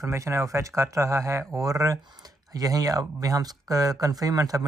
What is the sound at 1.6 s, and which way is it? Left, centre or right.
Speech, right.